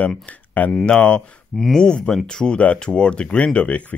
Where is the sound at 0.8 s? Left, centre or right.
Left.